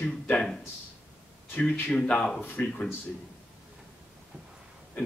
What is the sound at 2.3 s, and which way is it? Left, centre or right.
Speech, left.